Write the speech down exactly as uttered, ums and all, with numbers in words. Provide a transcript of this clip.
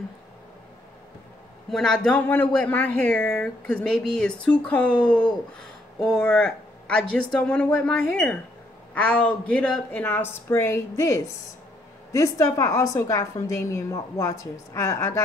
When I don't want to wet my hair because maybe it's too cold or I just don't want to wet my hair, I'll get up and I'll spray this. This stuff I also got from Damien Waters. I, I got